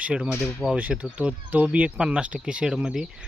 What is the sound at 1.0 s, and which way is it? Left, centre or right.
Speech, right.